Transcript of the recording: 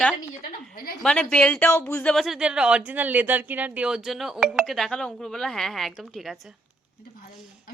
মানে বেলটাও বুঝতে পারছে না যে এটা অরিজিনাল লেদার কিনা, দিয়ে ওর জন্য অঙ্কুরকে দেখালো, অঙ্কুর বললো হ্যাঁ হ্যাঁ একদম ঠিক আছে। এটা ভালো।